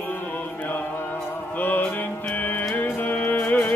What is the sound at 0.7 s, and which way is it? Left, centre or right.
Music, left.